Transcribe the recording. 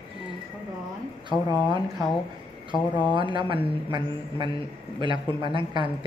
เขาร้อน เขาร้อนเขาร้อนแล้วมันเวลาคุณมานั่งกลาง